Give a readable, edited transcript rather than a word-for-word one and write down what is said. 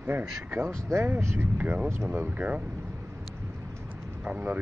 There she goes, my little girl. I'm not